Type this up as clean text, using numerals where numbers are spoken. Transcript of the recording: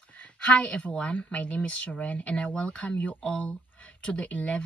Hi everyone, my name is Shireen and I welcome you all to the 11th.